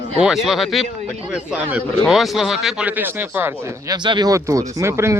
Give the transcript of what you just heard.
Ось логотип. Так ви самі Ось логотип політичної партії. Я взяв його тут. Ми принесли.